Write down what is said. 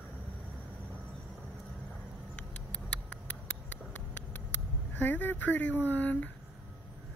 Hi there, pretty one.